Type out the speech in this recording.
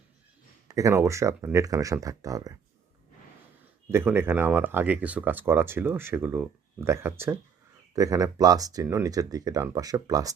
এখানে অবশ্যই আপনার নেট কানেকশান থাকতে হবে। দেখুন, এখানে আমার আগে কিছু কাজ করা ছিল, সেগুলো দেখাচ্ছে। তো এখানে প্লাস চিহ্ন, নিচের দিকে ডান পাশে প্লাস।